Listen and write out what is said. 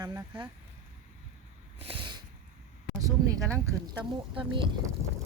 ามนะคะ ซุ่มนี่กำลังขึ้นตะมุตะมิ